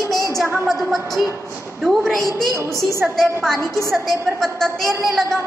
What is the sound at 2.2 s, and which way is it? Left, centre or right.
Speech, left.